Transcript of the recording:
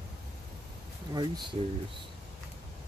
Are you serious?